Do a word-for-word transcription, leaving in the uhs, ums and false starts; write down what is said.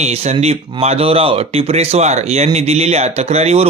संदीप माधवराव टिपरेसवार यांनी दिलेल्या तक्रारीवरून.